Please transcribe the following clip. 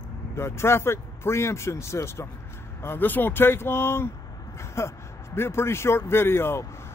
The traffic preemption system. This won't take long. Be a pretty short video.